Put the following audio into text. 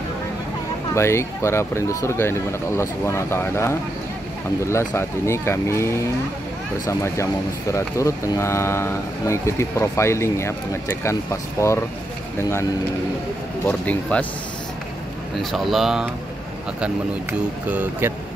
Baik, para perindu surga yang dimuliakan Allah Subhanahu wa taala. Alhamdulillah saat ini kami bersama Jamaah Musfirah Tour tengah mengikuti profiling ya, pengecekan paspor dengan boarding pass. Insyaallah akan menuju ke gate.